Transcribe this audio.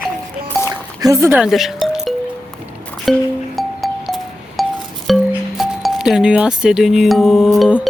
Hızlı döndür. Dönüyor Asya, dönüyor.